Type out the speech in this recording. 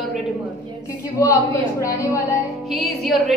Redeemer. क्योंकि वो आपको छुड़ाने वाला है। He is your